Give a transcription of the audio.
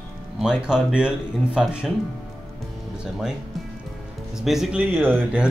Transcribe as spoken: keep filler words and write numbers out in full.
Myocardial infarction. What is M I? It's basically uh, it has